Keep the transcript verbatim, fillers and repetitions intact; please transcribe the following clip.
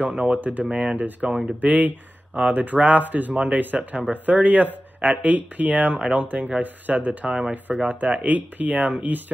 Don't know what the demand is going to be. Uh, the draft is Monday, September thirtieth at eight P M I don't think I said the time. I forgot that. eight P M Eastern.